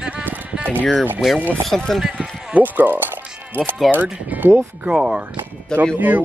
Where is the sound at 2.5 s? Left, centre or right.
Right.